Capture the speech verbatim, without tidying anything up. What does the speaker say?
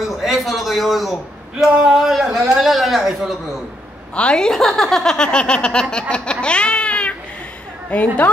Eso es lo que yo oigo. La, la, la, la, la, la, la, eso es lo que yo oigo. Ay. Entonces.